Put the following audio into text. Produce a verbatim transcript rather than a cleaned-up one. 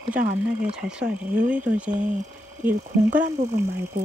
고장 안 나게 잘 써야 돼요. 여기도 이제 이 동그란 부분 말고.